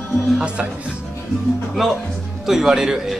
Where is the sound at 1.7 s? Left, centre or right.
Centre.